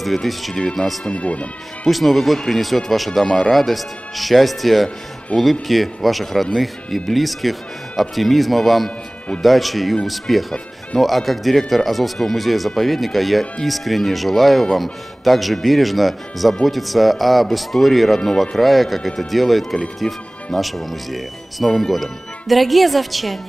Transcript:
С 2019 годом. Пусть Новый год принесет в ваши дома радость, счастье, улыбки ваших родных и близких, оптимизма вам, удачи и успехов. Ну а как директор Азовского музея-заповедника я искренне желаю вам также бережно заботиться об истории родного края, как это делает коллектив нашего музея. С Новым годом! Дорогие азовчане!